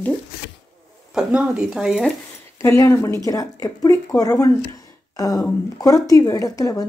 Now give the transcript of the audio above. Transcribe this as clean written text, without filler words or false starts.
பத்மாவதி தாயார் கல்யாணம் பண்ணிக்கிறார். எப்படி குறவன் குரத்தி வேடத்தில் வந்து.